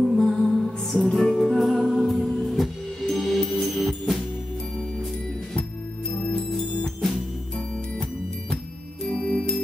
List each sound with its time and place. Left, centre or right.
0.2 s music: centre
6.2 s music: centre
9.1 s music: left